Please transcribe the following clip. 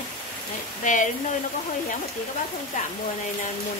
Đấy, về đến nơi nó có hơi héo một tí các bác thông cảm, mùa này là mùa.